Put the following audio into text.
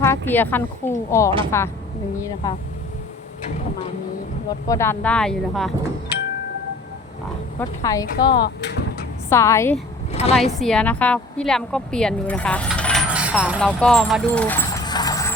เกียร์คันคูออกนะคะ อย่างนี้นะคะ ประมาณนี้รถก็ดันได้อยู่นะคะ ค่ะรถไถก็ สายอะไรเสียนะคะ พี่แรมก็เปลี่ยนอยู่นะคะ ค่ะ เราก็มาดู